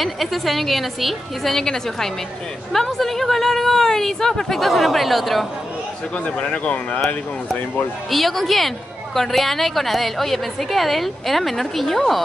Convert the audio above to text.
Este es el año que yo nací y es el año que nació Jaime. Sí. Vamos al mismo color, Gordy. Somos perfectos uno para el otro. Soy contemporáneo con Nadal y con Usain Bolt. ¿Y yo con quién? Con Rihanna y con Adele. Oye, pensé que Adele era menor que yo.